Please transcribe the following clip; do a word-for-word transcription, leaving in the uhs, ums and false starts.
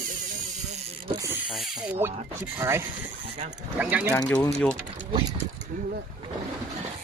โอ้ยชิบหาย ยังยังยัง ยังอยู่ยังอยู่